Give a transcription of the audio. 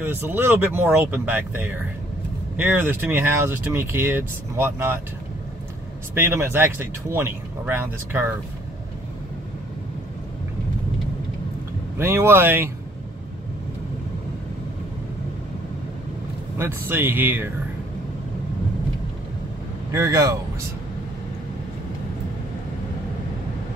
It's a little bit more open back there. Here, there's too many houses, too many kids and whatnot. Speed limit is actually 20 around this curve. But anyway, let's see here. Here goes.